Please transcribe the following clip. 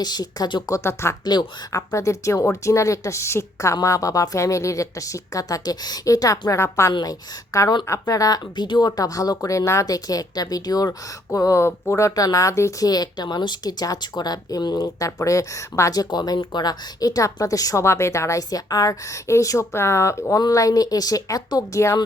শিক্ষা যোগ্যতা থাকলেও আপনাদের যে অরিজিনালি একটা শিক্ষা, মা বাবা ফ্যামিলির একটা শিক্ষা থাকে, এটা আপনারা পান নাই। কারণ আপনারা ভিডিওটা ভালো করে না দেখে, একটা ভিডিওর পুরোটা না দেখে একটা মানুষকে জাজ করা, তারপরে বাজে কমেন্ট করা, এটা আপনাদের স্বভাবে দাঁড়াইছে। আর এইসব অনলাইনে এসে এত জ্ঞান।